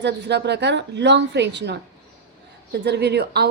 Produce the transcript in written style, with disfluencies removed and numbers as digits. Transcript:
दुसरा प्रकार long French not. तर जर व्हिडिओ